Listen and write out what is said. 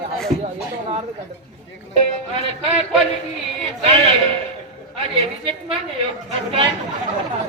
अरे काय क्वालिटी काय? अरे रिजेक्ट माने. काय?